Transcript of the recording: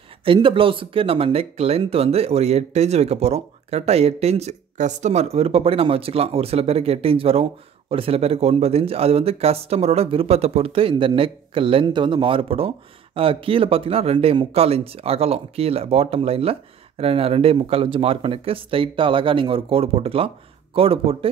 இந்த ப்ளவுஸுக்கு நம்ம neck length வந்து ஒரு 8 இன்ச் வைக்க போகிறோம். கரெக்டாக 8 இன்ச் கஸ்டமர் விருப்பப்படி நம்ம வச்சுக்கலாம். ஒரு சில பேருக்கு 8 இன்ச் வரும், ஒரு சில பேருக்கு 9 இன்ச். அது வந்து கஸ்டமரோட விருப்பத்தை பொறுத்து இந்த நெக் லென்த் வந்து மாறுபடும். கீழே பார்த்தீங்கன்னா 2.75 இன்ச் அகலம், கீழே பாட்டம் லைனில் 2.75 இன்ச் மார்க் பண்ணிருக்கு. ஸ்ட்ரைட்டாக அழகாக நீங்கள் ஒரு கோடு போட்டுக்கலாம். கோடு போட்டு